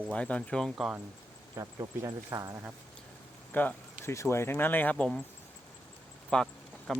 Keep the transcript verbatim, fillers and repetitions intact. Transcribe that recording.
ไว้ตอนช่วงก่อนจะจบปีการศึกษานะครับ ก็สวยๆทั้งนั้นเลยครับผม ฝักกำ